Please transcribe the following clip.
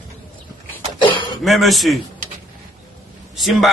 Men mesye, si m pa.